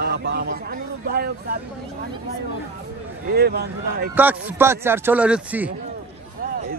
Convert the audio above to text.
কক্সবাজার চলে যাচ্ছি।